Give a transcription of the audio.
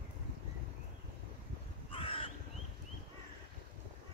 (no speech)